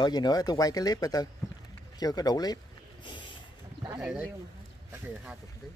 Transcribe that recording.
Rồi gì nữa, tôi quay cái clip rồi Tư. Chưa có đủ clip. Cả này nhiêu mà. Cả thì 20 kg.